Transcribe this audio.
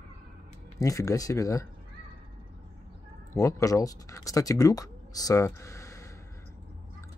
Нифига себе, да? Вот, пожалуйста. Кстати, глюк с